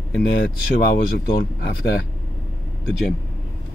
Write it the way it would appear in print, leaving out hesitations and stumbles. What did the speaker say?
In the 2 hours I've done after the gym.